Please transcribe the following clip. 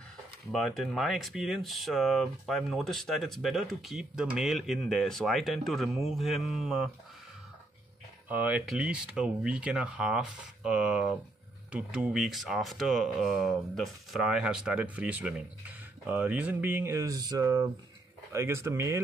But in my experience, I've noticed that it's better to keep the male in there. So I tend to remove him at least a week and a half to 2 weeks after the fry have started free swimming. Reason being is, I guess the male